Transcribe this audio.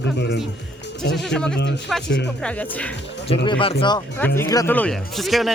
Kontuzji. Cieszę się, że mogę w tym trwać i się poprawiać. Dziękuję bardzo i gratuluję. Wszystkiego.